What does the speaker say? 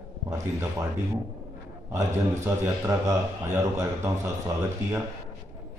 Bharatiya Janata party हूँ। आज जन विश्वास यात्रा का हजारों कार्यकर्ताओं के साथ स्वागत किया।